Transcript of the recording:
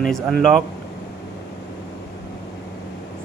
Is unlocked.